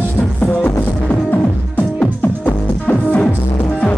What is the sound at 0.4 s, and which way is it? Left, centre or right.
Music, left.